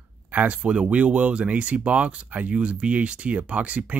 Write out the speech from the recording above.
As for the wheel wells and AC box, I use VHT epoxy paint.